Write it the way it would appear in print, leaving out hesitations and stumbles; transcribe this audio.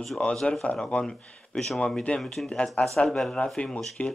آزار فراوان به شما می‌ده، می‌تونید از عسل برای رفع این مشکل.